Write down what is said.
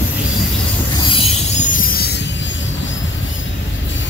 (no speech)